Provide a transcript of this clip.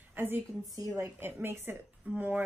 As you can see, like, it makes it more